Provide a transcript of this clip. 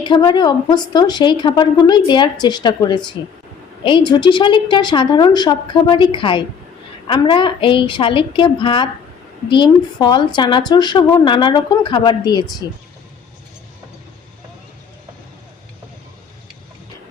খাবারে অভ্যস্ত সেই খাবারগুলোই দেওয়ার চেষ্টা করেছি। এই ঝুটি শালিকটা সাধারণ সব খাবারই খায়। আমরা এই শালিককে ভাত, ডিম, ফল, চানাচুর সহ নানা রকম খাবার দিয়েছি।